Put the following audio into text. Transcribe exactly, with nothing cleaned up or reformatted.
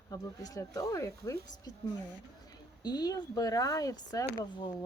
Або після того, як ви спітніли. І вбирає в себе вологу.